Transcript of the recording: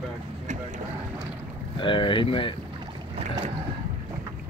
There, he made.